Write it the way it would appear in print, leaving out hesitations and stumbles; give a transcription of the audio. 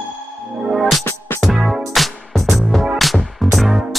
(no speech)